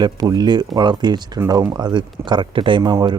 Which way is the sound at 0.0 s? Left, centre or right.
Centre.